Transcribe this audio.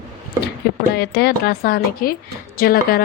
ఇప్పుడైతే రసానికి జీలకర్ర.